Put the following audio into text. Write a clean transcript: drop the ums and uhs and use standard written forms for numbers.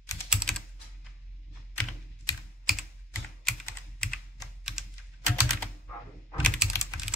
(no speech)